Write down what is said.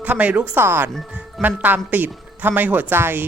ทำไมลูกศรมันตามติดทำไมหัวใจ